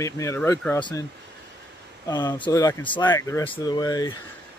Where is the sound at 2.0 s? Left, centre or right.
Centre.